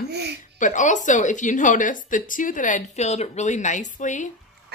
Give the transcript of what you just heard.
But also, if you notice, the two that I had filled really nicely,